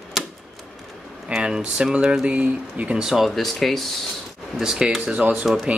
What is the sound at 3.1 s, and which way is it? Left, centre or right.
Speech, centre.